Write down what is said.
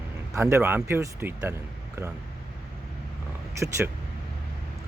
반대로 안 피울 수도 있다는 그런 추측.